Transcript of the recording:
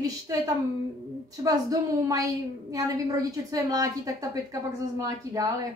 Když to je tam třeba z domu, mají, já nevím, rodiče, co je mlátí, tak ta pětka pak zase mlátí dál.